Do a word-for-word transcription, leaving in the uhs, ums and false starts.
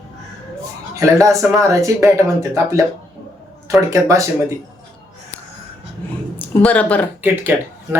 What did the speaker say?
ह्याला डास मारायची बॅट म्हणतात आपल्या थोडक्यात भाषेमध्ये. बरं बरं. किटकॅट.